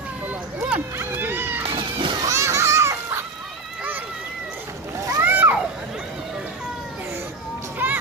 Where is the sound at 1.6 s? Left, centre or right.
Right.